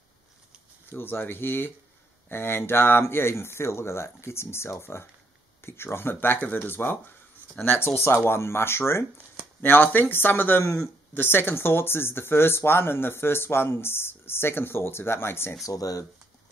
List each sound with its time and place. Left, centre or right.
0.9 s speech: left
9.6 s speech: left
15.6 s speech: left